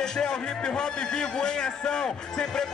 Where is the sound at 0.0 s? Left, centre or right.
Centre.